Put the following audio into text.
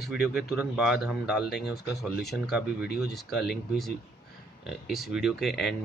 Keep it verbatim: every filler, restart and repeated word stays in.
इस वीडियो के तुरंत बाद हम डाल देंगे उसका सॉल्यूशन का भी वीडियो, जिसका लिंक भी इस वीडियो के एंड।